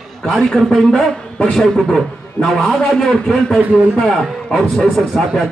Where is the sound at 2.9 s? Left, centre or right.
Centre.